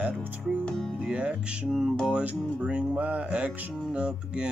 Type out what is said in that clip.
Battle through the action, boys, and bring my action up again.